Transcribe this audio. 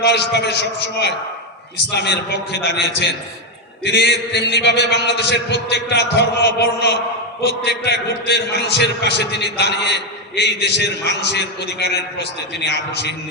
ভাবে সবসময় ইসলামের পক্ষে দাঁড়িয়েছেন। তিনি তেমনিভাবে বাংলাদেশের প্রত্যেকটা ধর্ম, বর্ণ, প্রত্যেকটা গোত্রের মানুষের পাশে তিনি দাঁড়িয়ে এই দেশের মানুষের অধিকারের প্রশ্নে তিনি আপোষহীন।